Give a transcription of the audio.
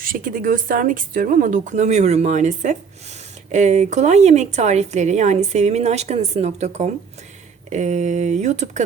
Şu şekilde göstermek istiyorum ama dokunamıyorum maalesef. Kolay yemek tarifleri yani seviminaşkanası.com YouTube.